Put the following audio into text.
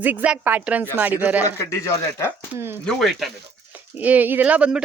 Zigzag patterns ಮಾಡಿದ್ದಾರೆ. ಕಡ್ಡಿ georgette, new item ಇದು. ಇದೆಲ್ಲ ಬಂದ್ಬಿಟ್ಟು.